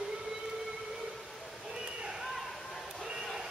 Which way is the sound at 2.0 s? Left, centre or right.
Centre.